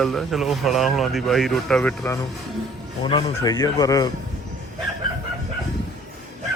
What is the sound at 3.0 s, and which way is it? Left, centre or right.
Speech, centre.